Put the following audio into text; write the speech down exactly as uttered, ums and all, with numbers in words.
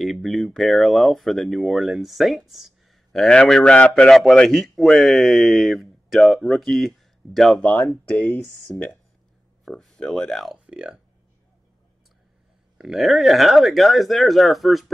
A blue parallel for the New Orleans Saints. And we wrap it up with a heat wave. De- rookie DeVonta Smith for Philadelphia. And there you have it, guys. There's our first.